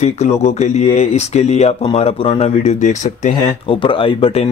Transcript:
लोगों के लिए। इसके लिए आप हमारा पुराना वीडियो देख सकते हैं, ऊपर आई बटन।